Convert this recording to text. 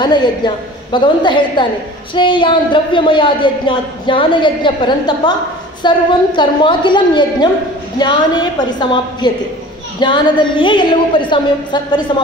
ಯಜ್ಞ. ಭಗವಂತ ಹೇಳ್ತಾನೆ, ಶ್ರೇಯಾನ್ ದ್ರವ್ಯಮಯಾದ ಯಜ್ಞ ಜ್ಞಾನಯಜ್ಞ ಪರಂತಪ ಸರ್ವಂ ಕರ್ಮಾಖಿಲಂ ಯಜ್ಞಂ ಜ್ಞಾನೇ ಪರಿಸಮಾಪ್ಯತೆ. ಜ್ಞಾನದಲ್ಲಿಯೇ ಎಲ್ಲವೂ ಪರಿಸಮಾಪ್ತಿ.